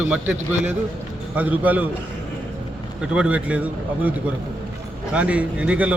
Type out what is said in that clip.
మట్టి ఎత్తిపోయలేదు, 10 రూపాయలు పెట్టుబడి పెట్టలేదు అభివృద్ధి కొరకు. కానీ ఎన్నికల్లో.